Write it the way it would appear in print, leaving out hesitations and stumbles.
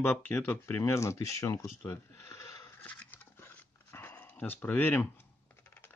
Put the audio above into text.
Бабки. Этот примерно тысячонку стоит. Сейчас проверим.